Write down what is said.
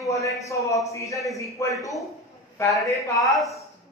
Equivalents of oxygen is equal to Faraday pass.